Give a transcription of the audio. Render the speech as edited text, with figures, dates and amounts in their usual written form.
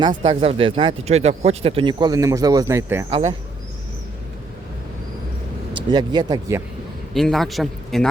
Нас так завжди, знаєте, щось захочете, то ніколи неможливо знайти. Але як є, так є. Інакше.